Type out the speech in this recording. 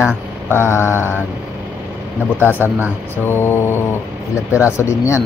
Pag nabutasan na. So ilang piraso din yan.